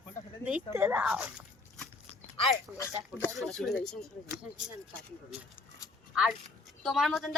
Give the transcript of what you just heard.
দেখতে দাও। আর তোমার মতন।